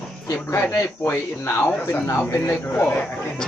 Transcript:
เจ็บไข้ได้ป่วยหนาวเป็นหนาวเป็นอะไรก็